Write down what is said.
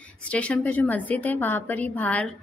Station पे जो मस्जिद है वहाँ पर ही बाहर।